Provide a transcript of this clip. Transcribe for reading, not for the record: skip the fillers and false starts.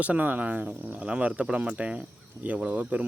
நான் அதெல்லாம் வருத்தப்பட மாட்டேன். எவ்வளவோ பேர்.